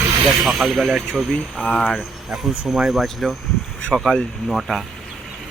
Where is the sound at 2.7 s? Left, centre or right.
Centre.